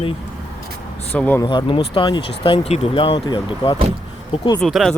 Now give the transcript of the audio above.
Салон у гарному стані, чистенький, доглянутий, адекватний. По кузову треба.